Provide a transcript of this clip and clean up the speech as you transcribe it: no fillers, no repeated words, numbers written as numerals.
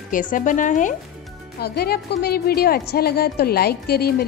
कैसा बना है। अगर आपको मेरी वीडियो अच्छा लगा तो लाइक करिए, मेरे।